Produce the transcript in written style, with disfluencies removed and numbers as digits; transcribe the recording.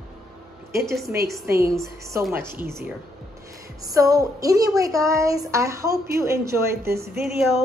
It just makes things so much easier. So anyway, guys, I hope you enjoyed this video.